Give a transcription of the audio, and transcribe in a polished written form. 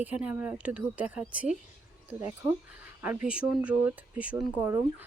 এখানে আমরা একটু ধূপ দেখাচ্ছি। তো দেখো, আর ভীষণ রোদ, ভীষণ গরম।